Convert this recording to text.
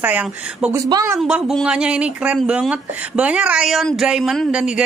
Sayang. Bagus banget buah bunganya ini, keren banget. Banyak rayon diamond dan juga.